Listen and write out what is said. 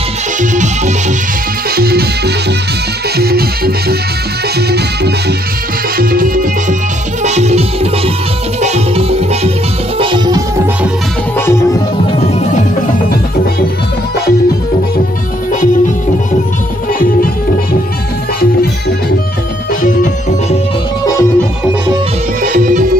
(no speech)